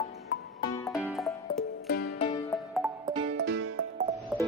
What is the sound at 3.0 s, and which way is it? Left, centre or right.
Music, right.